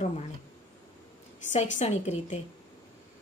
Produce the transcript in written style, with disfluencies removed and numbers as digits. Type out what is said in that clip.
પ્રમાણે શૈક્ષણિક રીતે.